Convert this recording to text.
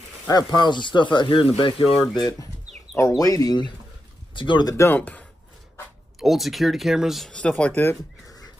I have piles of stuff out here in the backyard that are waiting to go to the dump. Old security cameras, stuff like that.